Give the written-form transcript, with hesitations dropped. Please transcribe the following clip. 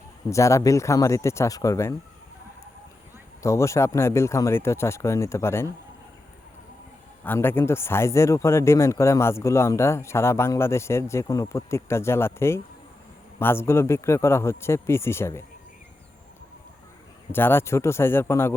যারা বিল খামারিতে চাষ করবেন, তো অবশ্যই আপনারা বিল খামারিতেও চাষ করে নিতে পারেন। আমরা কিন্তু সাইজের উপরে ডিম্যান্ড করে মাছগুলো আমরা সারা বাংলাদেশের যে কোনো প্রত্যেকটা জেলাতেই মাছগুলো বিক্রয় করা হচ্ছে পিস হিসাবে। যারা ছোট সাইজের পোনাগুলো।